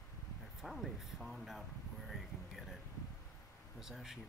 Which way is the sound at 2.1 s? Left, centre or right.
Centre.